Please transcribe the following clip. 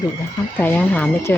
อยู่นะคะ แต่ยังหาไม่เจอ